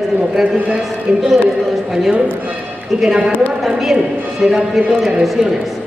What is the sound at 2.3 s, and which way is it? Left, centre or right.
Speech, right.